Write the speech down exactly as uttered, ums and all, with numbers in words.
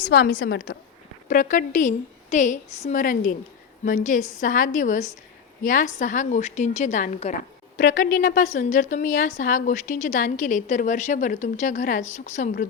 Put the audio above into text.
स्वामी समर्थ. प्रकट दिन ते स्मरण दिन म्हणजे सहा दिवस या सहा गोष्टींचे दान करा. प्रकट दिनापासून जर तुम्ही या सहा गोष्टींचे दान केले तर वर्षभर तुमच्या घरात सुख समृद्धी.